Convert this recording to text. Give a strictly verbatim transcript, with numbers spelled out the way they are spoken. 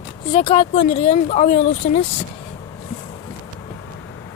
Size kalp göndereceğim abone olursanız.